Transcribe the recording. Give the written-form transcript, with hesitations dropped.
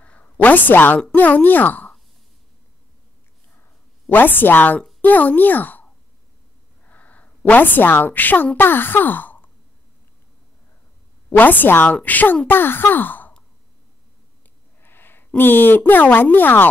我想尿尿。我想尿尿。我想上大号。我想上大号。你尿完尿。